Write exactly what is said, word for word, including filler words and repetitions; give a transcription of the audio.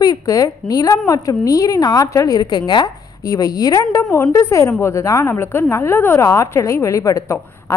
உப்பிற்கு நிலம் மற்றும் நீரின் ஆற்றல் இருக்குங்க. இவை இரண்டும் ஒன்று சேரும்போது தான் நம்மளுக்கு நல்லதொரு ஆற்றலை வெளிப்படுத்தும்.